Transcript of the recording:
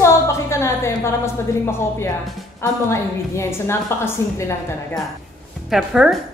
Pakita natin para mas madaling makopya ang mga ingredients. So, napakasimple lang talaga. Pepper.